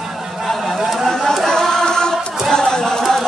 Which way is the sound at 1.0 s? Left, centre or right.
Centre.